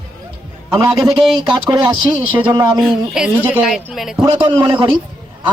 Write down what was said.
আমরা আগে থেকেই কাজ করে আসছি, সেজন্য আমি নিজেকে পুরাতন মনে করি।